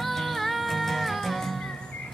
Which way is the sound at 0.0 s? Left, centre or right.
Centre.